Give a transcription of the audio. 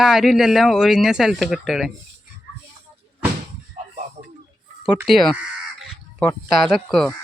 ആരുമില്ലല്ലോ, ഒഴിഞ്ഞ സ്ഥലത്ത് കിട്ടുകളെ. പൊട്ടിയോ? പൊട്ടാതെക്കോ?